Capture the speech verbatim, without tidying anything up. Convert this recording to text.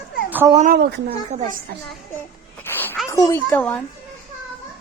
Tavana bakın arkadaşlar. Komik tavan.